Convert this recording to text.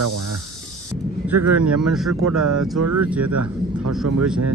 来玩。这个娘们是过来做日结的，她说没钱。